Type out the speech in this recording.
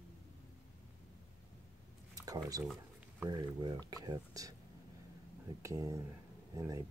Cars are very well kept again in a